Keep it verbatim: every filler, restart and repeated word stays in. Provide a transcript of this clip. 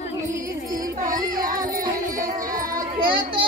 सिपहिया ले ले जा। खेते।